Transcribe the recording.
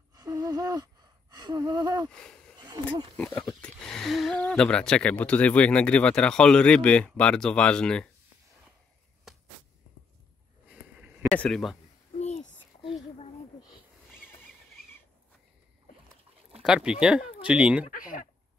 Dobra, czekaj, bo tutaj wujek nagrywa teraz hol ryby, bardzo ważny. Jest ryba. Nie jest kuźwa ryby. Karpik, nie? Czy lin?